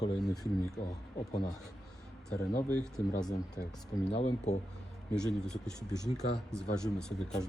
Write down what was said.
Kolejny filmik o oponach terenowych. Tym razem, tak jak wspominałem, po mierzeniu wysokości bieżnika zważymy sobie każdą.